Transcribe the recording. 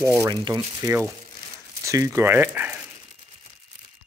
Flooring don't feel too great.